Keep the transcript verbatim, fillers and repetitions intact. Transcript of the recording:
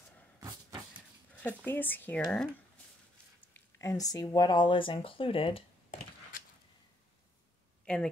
Put these here and see what all is included in the